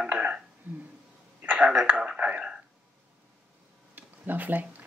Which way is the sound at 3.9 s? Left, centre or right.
Right.